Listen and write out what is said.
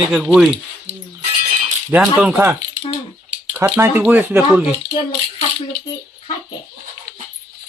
एक गोळी ध्यान करून खा. खात नाही ती गोळी सुद्धा पोरगी. केलं खातलं की खाते.